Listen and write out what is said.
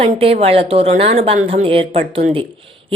అంటే వాళ్లతో రుణానుబంధం ఏర్పడుతుంది.